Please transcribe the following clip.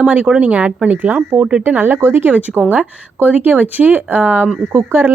மாதிரி கூட நீங்கள் ஆட் பண்ணிக்கலாம். போட்டுட்டு நல்லா கொதிக்க வச்சுக்கோங்க. கொதிக்க வச்சு குக்கரில்.